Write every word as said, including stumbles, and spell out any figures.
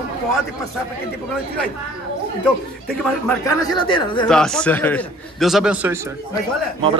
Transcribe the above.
Pode passar para quem tem problema de tireoide. Então, tem que marcar na geladeira. Tá certo. Deus abençoe, senhor. Mas olha, Um abraço.